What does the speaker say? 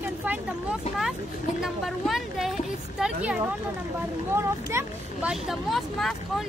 Can find the most mosque. In number one there is Turkey. I don't know number more of them, but the most mosque only.